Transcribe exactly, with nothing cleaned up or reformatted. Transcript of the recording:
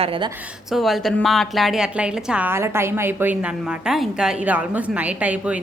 కదా, సో వాళ్ళతో మాట్లాడి అట్లా ఇట్లా చాలా టైం అయిపోయింది అనమాట. ఇంకా ఇది ఆల్మోస్ట్ నైట్ అయిపోయింది.